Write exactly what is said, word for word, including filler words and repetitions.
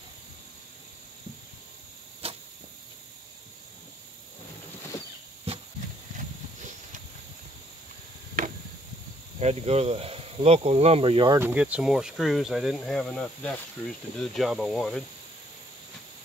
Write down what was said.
Had to go to the local lumber yard and get some more screws. I didn't have enough deck screws to do the job I wanted.